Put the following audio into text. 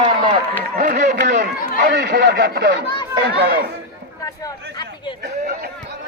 মোহাম্মদ বুঝিয়ে দিলেন আমি সেরা ক্যাপ্টেন এই দলের।